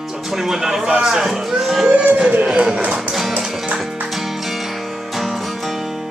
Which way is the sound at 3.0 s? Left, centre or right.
Centre.